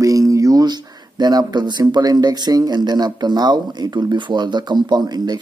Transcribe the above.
Being used, then after the simple indexing, and then after now it will be for the compound indexing.